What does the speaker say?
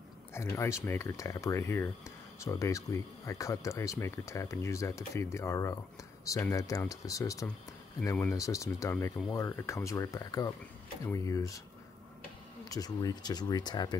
Had an ice maker tap right here. So I cut the ice maker tap and use that to feed the RO. Send that down to the system, and then when the system is done making water, it comes right back up, and we use just re-tap.